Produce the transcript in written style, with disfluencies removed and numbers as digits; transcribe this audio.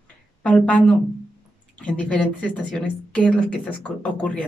Palpando en diferentes estaciones qué es lo que está ocurriendo.